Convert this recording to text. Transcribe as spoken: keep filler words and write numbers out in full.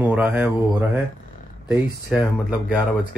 हो रहा है वो हो रहा है तेईस छः, मतलब ग्यारह बज के।